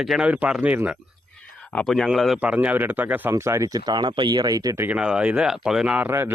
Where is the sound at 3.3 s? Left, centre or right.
Right.